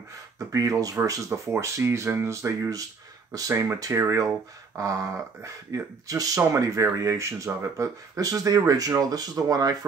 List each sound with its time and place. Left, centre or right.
0.5 s speech: right